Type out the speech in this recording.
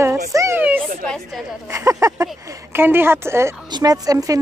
Süß. Candy hat Schmerzempfindung.